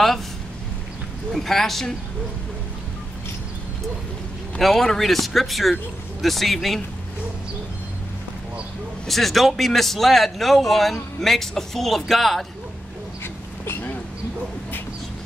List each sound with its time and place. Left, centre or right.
1.3 s a man's voice: centre
4.6 s a man's voice: centre
9.0 s a man's voice: centre
13.2 s a sound: left